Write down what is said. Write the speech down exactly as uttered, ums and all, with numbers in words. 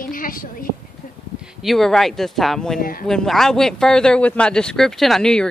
And Ashley. You were right this time. When, Yeah. when I went further with my description, I knew you were